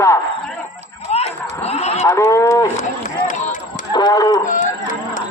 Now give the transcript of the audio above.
आणि खेळाडू.